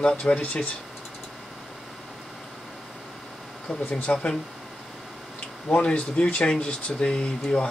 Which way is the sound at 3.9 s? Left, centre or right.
Left.